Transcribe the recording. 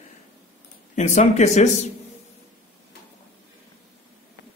In some cases,